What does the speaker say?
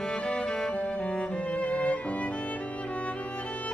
(no speech)